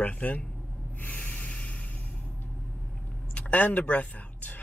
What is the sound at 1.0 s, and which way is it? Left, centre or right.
Spray, left.